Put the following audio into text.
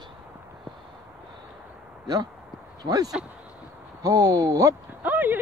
Ja, schmeiß. Ho, hopp.